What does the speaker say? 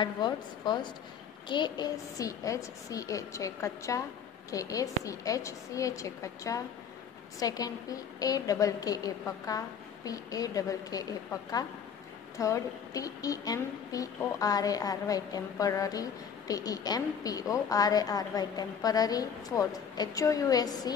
Words. First, KACHCHA kacha, KACHCHA kacha. Second, PAKKA pakka, PAKKA pakka. Third, TEMPORARY temporary, TEMPORARY temporary. Fourth, HOUSE.